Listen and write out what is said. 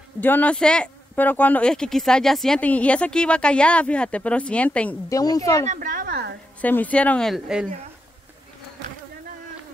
Yo no sé, pero cuando, es que quizás ya sienten, y eso aquí iba callada, fíjate, pero sienten de un solo. Se me hicieron el.